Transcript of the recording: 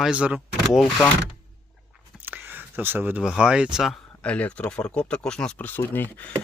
Полка. Це все видвигається. Електрофаркоп також у нас присутній.